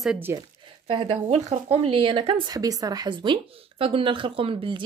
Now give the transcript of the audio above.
ديالك. فهذا هو الخرقوم اللي أنا كنصح به صراحة زوين. فقلنا الخرقوم البلدي.